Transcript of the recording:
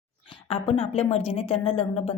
आपण आपल्या मर्जीने त्यांना लग्नबंधनात.